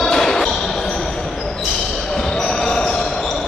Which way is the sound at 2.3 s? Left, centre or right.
Centre.